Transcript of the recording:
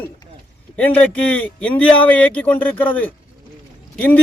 இன்றைக்கு இந்தியாவை இயக்கிக் கொண்டிருக்கிறது.